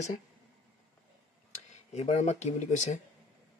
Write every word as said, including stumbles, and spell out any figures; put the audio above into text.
আছে। এইবাৰ আমাক কি বুলি কৈছে?